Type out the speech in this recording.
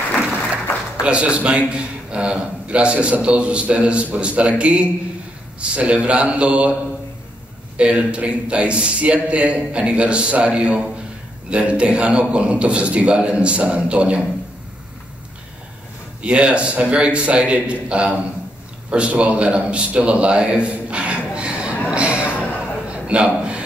Gracias, Mike. Gracias a todos ustedes por estar aquí celebrando el 37 aniversario del Tejano Conjunto Festival en San Antonio. Yes, I'm very excited. First of all, that I'm still alive. No.